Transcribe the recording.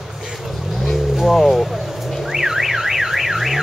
Wow.